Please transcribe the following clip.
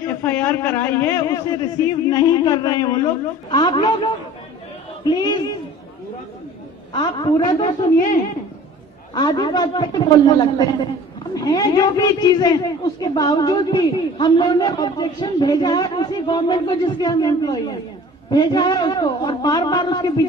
FIR कराई है उसे रिसीव नहीं कर रहे हैं वो लोग। आप लोग प्लीज आप पूरा तो सुनिए, आधी बात पे बोलने लगते हैं। हम हैं जो भी चीजें, उसके बावजूद भी हम लोगों ने ऑब्जेक्शन भेजा है उसी गवर्नमेंट को जिसके हम एम्प्लॉई हैं, भेजा है उसको, और बार बार उसके पीछे।